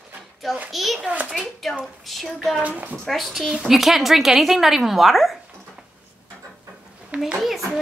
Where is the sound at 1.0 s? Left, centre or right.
Centre.